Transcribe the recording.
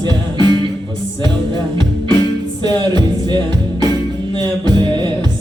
Веселка, цариця небес.